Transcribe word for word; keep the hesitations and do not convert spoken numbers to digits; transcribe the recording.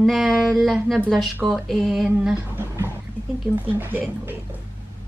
Na blush ko in, I think yung pink din. Wait.